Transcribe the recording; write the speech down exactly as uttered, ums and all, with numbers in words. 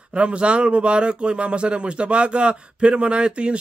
रमज़ान मुबारक को इमाम हसन मुज्तबा का, फिर मनाएं तीन।